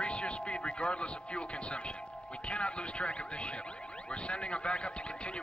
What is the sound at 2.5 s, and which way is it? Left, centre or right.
Speech, left.